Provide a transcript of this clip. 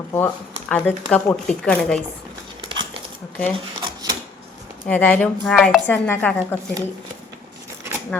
അപ്പോൾ അതൊക്കെ പൊട്ടിക്കാണ് guys. Okay, ഏതായാലും അയച്ചു തന്ന കാക്കക്കൊത്തിരി.